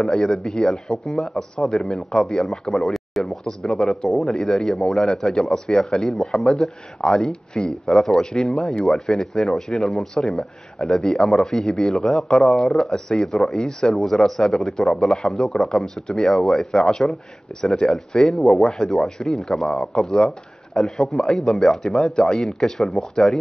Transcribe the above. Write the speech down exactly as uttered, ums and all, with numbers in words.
أيدت به الحكم الصادر من قاضي المحكمة العليا المختص بنظر الطعون الإدارية مولانا تاج الأصفياء خليل محمد علي في ثلاثة وعشرين مايو ألفين واثنين وعشرين المنصرم، الذي أمر فيه بإلغاء قرار السيد رئيس الوزراء السابق دكتور عبد الله حمدوك رقم ستمائة واثني عشر لسنة ألفين وواحد وعشرين. كما قضى الحكم أيضا باعتماد تعيين كشف المختارين.